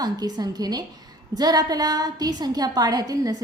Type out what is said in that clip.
अंकी संख्येने. जर आपल्याला ती संख्या पाढ्यातील नसेल.